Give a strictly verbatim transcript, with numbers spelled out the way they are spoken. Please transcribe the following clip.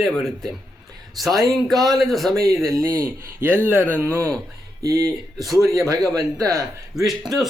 ಬರುತ್ತೆ. ಸಾಯಂಕಾಲದ ಸಮಯದಲ್ಲಿ ಎಲ್ಲರನ್ನೂ ಈ ಸೂರ್ಯ ಭಗವಂತ ವಿಷ್ಣು.